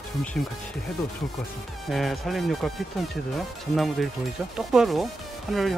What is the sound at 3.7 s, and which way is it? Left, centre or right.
Speech, centre.